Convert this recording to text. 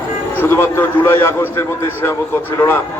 শুধুমাত্র জুলাই আগস্টের মধ্যে সীমাবদ্ধ ছিল না।